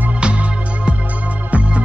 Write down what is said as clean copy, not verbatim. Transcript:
(no speech)